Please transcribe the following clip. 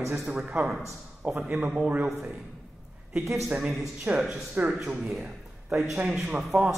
Is the recurrence of an immemorial theme. He gives them in his church a spiritual year. They change from a far